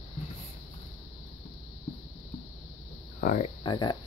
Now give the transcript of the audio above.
Alright, I got